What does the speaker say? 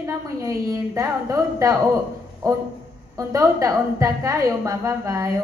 Oinamwenyo ei ya enda, onda uda ondaka yomavava ayo.